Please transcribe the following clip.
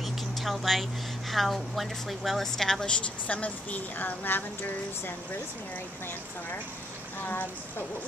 You can tell by how wonderfully well established some of the lavenders and rosemary plants are. But what